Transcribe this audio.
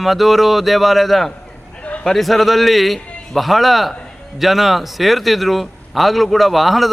ಮಧೂರು ದೇವಾಲಯದ ಪರಿಸರದಲ್ಲಿ ಬಹಳ ಜನ ಸೇರ್ತಿದ್ರು. ಆಗಲೂ ಕೂಡ ವಾಹನದ.